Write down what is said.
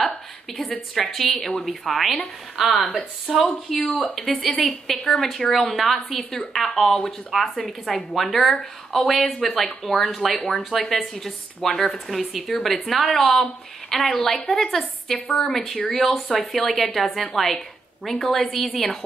Because it's stretchy, it would be fine. But so cute. This is a thicker material, not see-through at all, which is awesome because I wonder always with like orange, light orange like this, you just wonder if it's gonna be see-through, but it's not at all. And I like that it's a stiffer material, so I feel like it doesn't like wrinkle as easy and